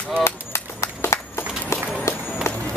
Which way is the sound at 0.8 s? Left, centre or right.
Left.